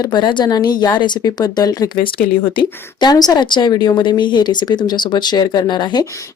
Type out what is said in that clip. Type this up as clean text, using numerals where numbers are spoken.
बऱ्याच जणांनी या रेसिपीबद्दल रिक्वेस्ट केली होती, त्यानुसार आजच्या व्हिडिओमध्ये मी ही रेसिपी तुमच्यासोबत शेअर करणार आहे.